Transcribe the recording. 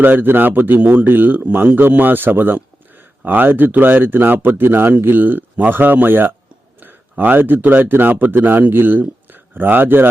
1943இல் Mangamma Sabatham, 1944இல் மகாமயா, 1944இல்.